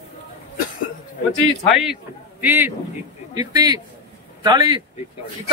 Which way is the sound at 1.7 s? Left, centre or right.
Centre.